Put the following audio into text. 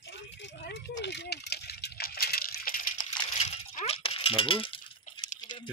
ବାବୁ।